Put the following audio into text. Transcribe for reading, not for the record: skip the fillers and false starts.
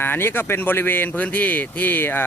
อันนี้ก็เป็นบริเวณพื้นที่ที่